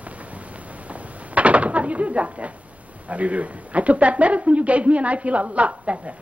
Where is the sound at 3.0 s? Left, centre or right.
Right.